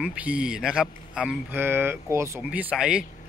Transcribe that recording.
พีนะครับอำเภอโกสุมพิสัย